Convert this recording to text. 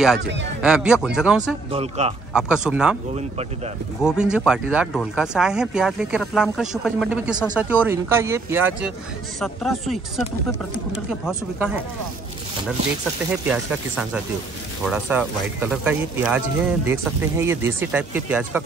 प्याज। भैया कौन सा गांव से? ढोलका। आपका शुभ नाम? गोविंद पाटीदार। गोविंद जी पाटीदार ढोलका से आए हैं प्याज लेके रतलाम कृषि उपज मंडी में किसान साथियों। और इनका ये प्याज 1761 रुपये प्रति क्विंटल के भाव से बिका है। कलर देख सकते हैं प्याज का किसान साथियों, थोड़ा सा व्हाइट कलर का ये प्याज है, देख सकते हैं। ये देसी टाइप के प्याज का।